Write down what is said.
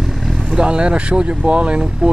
Galera, show de bola aí no posto.